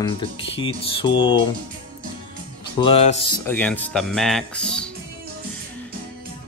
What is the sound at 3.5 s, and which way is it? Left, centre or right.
Speech, centre.